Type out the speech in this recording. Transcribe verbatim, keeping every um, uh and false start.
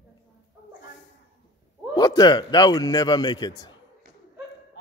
What the? That would never make it.